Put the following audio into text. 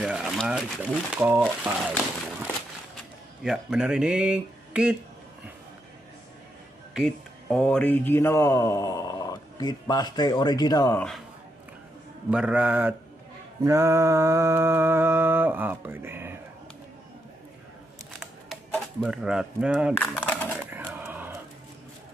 Ya, mari kita buka. Ya, benar ini kit original, kit paste original. Beratnya apa ini? Beratnya